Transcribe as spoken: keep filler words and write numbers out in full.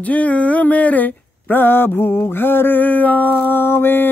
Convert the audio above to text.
मेरे प्रभु घर आवे।